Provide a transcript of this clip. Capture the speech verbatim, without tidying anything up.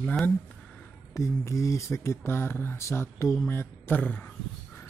Tinggi sekitar satu meter.